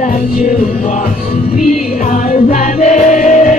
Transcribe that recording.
Jukebox. We are running.